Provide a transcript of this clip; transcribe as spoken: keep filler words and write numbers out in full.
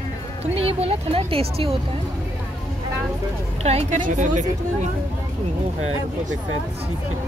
तुमने ये बोला था ना टेस्टी होता है, ट्राई करें। वो है, रुको देखते हैं।